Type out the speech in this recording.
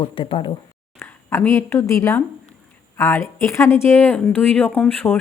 করতে পারো। আমি একটু দিলাম। আর এখানে যে দুই রকম।